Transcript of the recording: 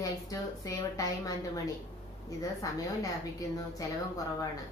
Helps to save time and money. ഇത് സമയവും ലാഭിക്കുന്നു, ചെലവും കുറവാണ്.